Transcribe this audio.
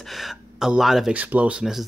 A lot of explosiveness.